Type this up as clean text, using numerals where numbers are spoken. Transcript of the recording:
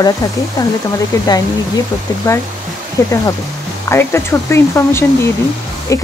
থাকে, তাহলে তোমাদেরকে ডাইনিংয়ে গিয়ে প্রত্যেকবার খেতে হবে। আরেকটা ছোট্ট ইনফরমেশন দিয়ে দিই।